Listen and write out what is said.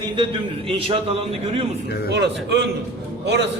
Dümdüz inşaat alanını görüyor musunuz? Orası ön. Orası.